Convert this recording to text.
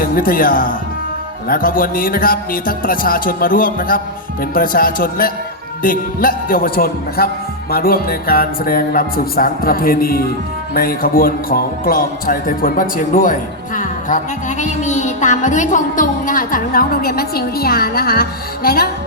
วิทยา และขบวนนี้นะครับมีทั้งประชาชนมาร่วมนะครับ เป็นประชาชนและเด็กและเยาวชนนะครับ มาร่วมในการแสดงรำสืบสานประเพณีในขบวนของกลองชัยไทยพวนบ้านเชียงด้วย ค่ะ ครับ นอกจากนั้นก็ยังมีตามมาด้วยธงตุงนะคะจากน้องๆโรงเรียนบ้านเชียงวิทยานะคะ และนอก